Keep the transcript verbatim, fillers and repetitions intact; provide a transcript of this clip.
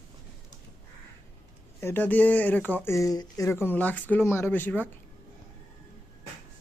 এটা দিয়ে এরকম এরকম লাক্সগুলো মারে বেশিরভাগ।